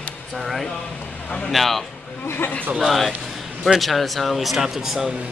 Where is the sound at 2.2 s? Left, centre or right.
Left.